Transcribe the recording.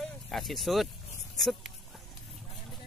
Kasih sut. Set.